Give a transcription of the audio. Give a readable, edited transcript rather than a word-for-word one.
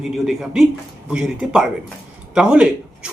Video দেখে আপনি বুঝে নিতে পারবেন। তাহলে।